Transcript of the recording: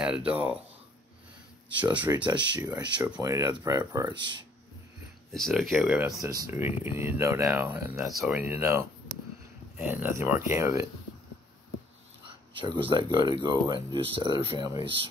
Had a doll. Show us where he touched you. I pointed out the private parts. They said, okay, we have nothing we need to know now, and that's all we need to know. And nothing more came of it. Chuck was let go to go and just other families.